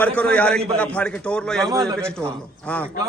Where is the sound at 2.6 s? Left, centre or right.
Centre.